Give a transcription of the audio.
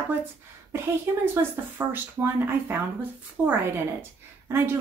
Tablets, but Hey Humans was the first one I found with fluoride in it. And I do